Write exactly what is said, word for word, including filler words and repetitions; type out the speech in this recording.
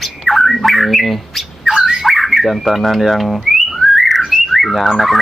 Ini jantanan yang punya anak.